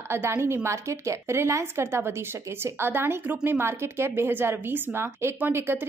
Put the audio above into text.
અદાણીની market cap Reliance કરતા વધી શકે છે. અદાણી ગ્રુપની માર્કેટ કેપ 2020માં 1.31